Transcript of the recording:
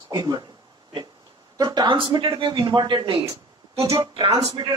Inverted. तो transmitted wave inverted नहीं है, तो जो ट्रांसमिटेड।